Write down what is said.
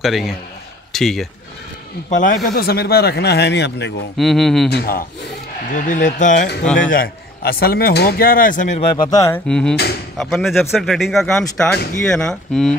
करेंगे, ठीक है। पलाई पे तो समीर भाई रखना है नहीं अपने को। हाँ, जो भी लेता है तो ले जाए। असल में हो क्या रहा है समीर भाई पता है? अपन ने जब से ट्रेडिंग का काम स्टार्ट किए ना,